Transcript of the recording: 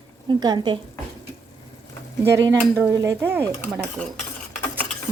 ఇంకా అంతే, జరిగిన రోజులైతే మనకు.